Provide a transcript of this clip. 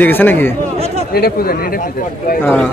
গেছে নাকি? এটা খুঁজেন, এটা খুঁজেন। হ্যাঁ।